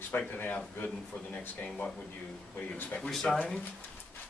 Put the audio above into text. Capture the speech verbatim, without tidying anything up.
Expected to have Gooden for the next game. What would you, what do you expect? We sign him.